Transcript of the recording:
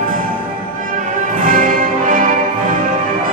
(no speech)